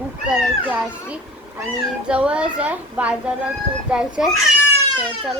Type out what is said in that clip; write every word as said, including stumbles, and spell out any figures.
Book करायची आरती आणि जवळच आहे, बाजारात जायचं आहे. तर चला.